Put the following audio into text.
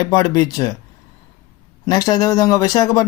Mypadu beach. Next అదేవిధంగా విశాఖపట్నం.